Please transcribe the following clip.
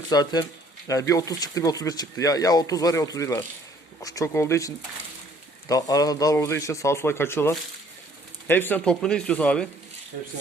Zaten yani bir 30 çıktı, bir 31 çıktı. Ya 30 var ya 31 var. Kuş çok olduğu için arada dar olduğu için sağa sola kaçıyorlar. Hepsinden toplu ne istiyorsun abi? Hepsini.